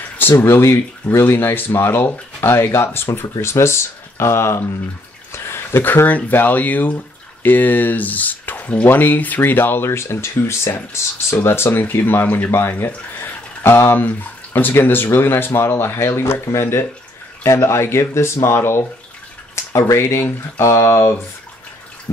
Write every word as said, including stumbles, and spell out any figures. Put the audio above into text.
It's a really, really nice model. I got this one for Christmas. Um, the current value is twenty-three dollars and two cents. So that's something to keep in mind when you're buying it. Um, once again, this is a really nice model. I highly recommend it. And I give this model a rating of